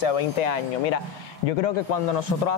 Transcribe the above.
A 20 años. Mira, yo creo que cuando nosotros